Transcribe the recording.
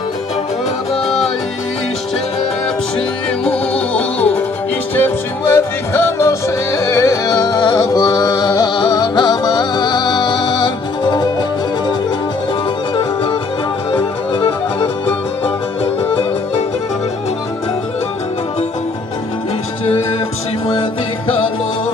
Η σκέψη μου, η σκέψη μου εδιχάλωσε, αμάν, αμάν. Η σκέψη μου εδιχάλωσε.